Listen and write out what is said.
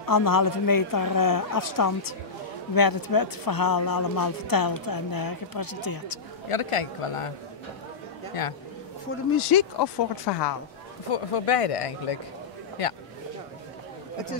1,5 meter afstand werd het verhaal allemaal verteld en gepresenteerd. Ja, daar kijk ik wel naar. Ja. Voor de muziek of voor het verhaal? Voor beide eigenlijk, ja. Het is